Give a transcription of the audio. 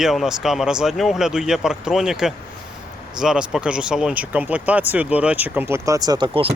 Є у нас камера заднього огляду, є парктроніки. Зараз покажу салончик, комплектацію. До речі, комплектація також.